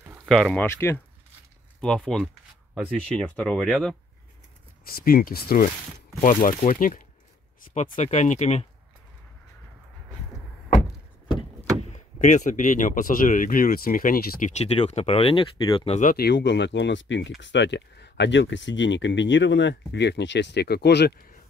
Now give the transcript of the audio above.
Кармашки, плафон освещения второго ряда. В спинке встроен подлокотник с подстаканниками. Кресло переднего пассажира регулируется механически в четырех направлениях: вперед-назад и угол наклона спинки. Кстати, отделка сидений комбинированная, в верхней части эко-кожи.